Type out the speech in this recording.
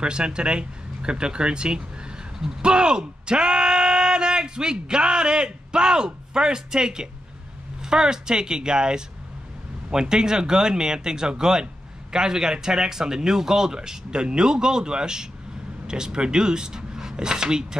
Today, cryptocurrency. Boom! 10x, we got it! Boom! First ticket. First ticket, guys. When things are good, man, things are good. Guys, we got a 10x on the new Gold Rush. The new Gold Rush just produced a sweet 10.